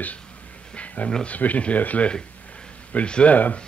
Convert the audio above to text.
I'm not sufficiently athletic. But it's there.